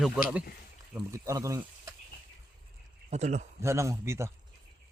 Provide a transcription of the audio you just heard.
Ko na be. Pero makita na to ning Atulo. Diha lang oh, bita.